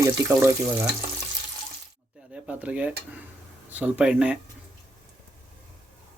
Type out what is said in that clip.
ಎತ್ತಿಕೊಡ್ಬೇಕು ಇವಾಗ. ಮತ್ತು ಅದೇ ಪಾತ್ರೆಗೆ ಸ್ವಲ್ಪ ಎಣ್ಣೆ.